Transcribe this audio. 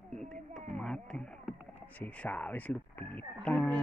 De tomate. Sí sabes, Lupita.